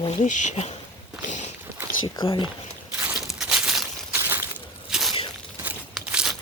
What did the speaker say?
Лища цікаві.